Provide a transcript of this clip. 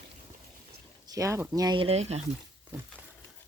เชียบักใหญ่เลยค่ะ